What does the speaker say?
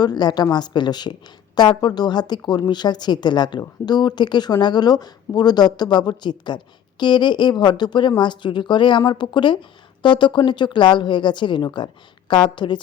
ল্যাটা মাছ পেল সে। তারপর দুহাতে কলমি শাক ছিঁড়তে লাগলো। দূর থেকে শোনা গেল বুড়ো দত্তবাবুর চিৎকার, কে রে এই ভরদুপুরে মাছ চুরি করে আমার পুকুরে? ততক্ষণে চোখ লাল হয়ে গেছে রেণুকার। কাপ ধরে।